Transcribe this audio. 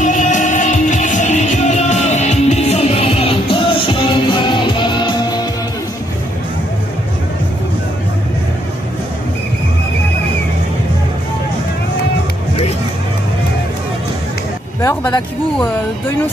Be hor, badakigu doinu.